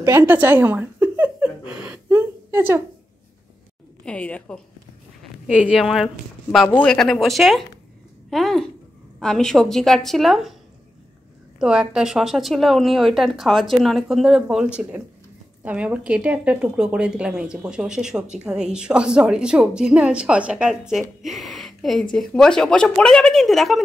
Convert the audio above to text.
প্যান্টটা চাই আমার। ঠিক। এই দেখো, এই যে আমার বাবু এখানে বসে। হ্যাঁ, আমি সবজি কাটছিলাম, তো একটা শশা ছিল, উনি ওইটা খাওয়ার জন্য অনেকক্ষণ ধরে বলছিলেন, তো আমি আবার কেটে একটা টুকরো করে দিলাম। এই যে বসে বসে সবজি খাচ্ছে, এই সরি সবজি না শশা খাচ্ছে। এই যে বসে বসে পড়ে যাবে কিন্তু, দেখো আমি।